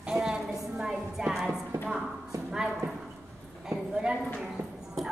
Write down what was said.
And then this is my dad's mom, so my grandma. And go down here, this is